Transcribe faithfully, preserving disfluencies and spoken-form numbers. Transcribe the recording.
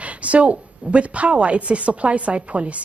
So with power, it's a supply side policy.